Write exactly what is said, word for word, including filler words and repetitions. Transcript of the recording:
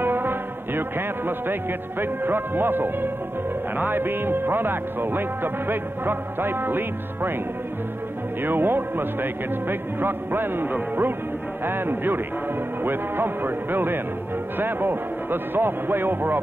You can't mistake its big truck muscle. An I-beam front axle linked to big truck-type leaf springs. You won't mistake its big truck blend of brute and beauty with comfort built in. Sample the soft way over a